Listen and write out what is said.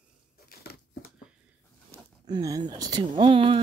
And then there's two more.